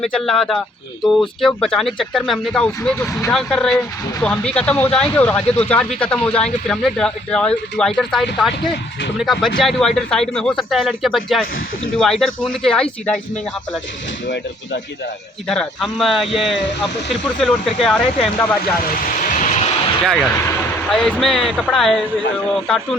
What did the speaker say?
में चल रहा था, तो उसके बचाने के चक्कर में हमने कहा उसमें जो सीधा कर रहे हैं तो हम भी खत्म हो जाएंगे और आगे दो चार भी खत्म हो जाएंगे। फिर हमने डिवाइडर साइड काट के तो हमने कहा बच जाए, डिवाइडर साइड में हो सकता है लड़के बच जाए, लेकिन डिवाइडर कूद के आई सीधा इसमें यहाँ पलट गई। डिवाइडर कूदा के इधर आ गया। इधर हम ये अब त्रिपुर से लोड करके आ रहे थे, अहमदाबाद जा रहे थे। क्या है? इसमें कपड़ा है, वो कार्टून।